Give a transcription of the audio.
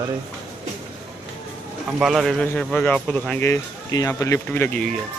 अरे Ambala railway station पर आपको दिखाएंगे कि यहाँ पर लिफ्ट भी लगी हुई है।